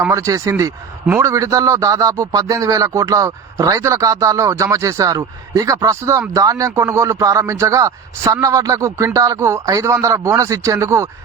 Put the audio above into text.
అమలు చేసింది. 3 విడతల్లో దాదాపు 18,000 కోట్ల రైతుల ఖాతాల్లో జమ చేశారు. ఇక ప్రస్తుతం ధాన్యం కొనుగోలు ప్రారంభించగా సన్న వడ్లకు క్వింటాలకు 500 బోనస్ ఇచ్చేందుకు